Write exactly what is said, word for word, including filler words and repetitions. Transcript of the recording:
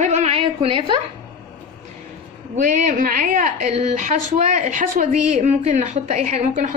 هيبقى معايا كنافة ومعايا الحشوة. الحشوة دي ممكن نحط اي حاجة، ممكن أحط.